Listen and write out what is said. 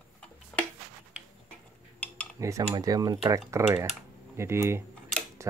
Ini sama aja men-tracker ya. Jadi.